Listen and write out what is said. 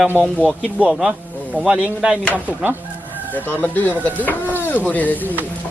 เรามองบวกคิดบวกเนาะผมว่าเลี้ยงได้มีความสุขเนาะ แต่ตอนมันดื้อมันก็ดื้อพวกนี้ดื้อ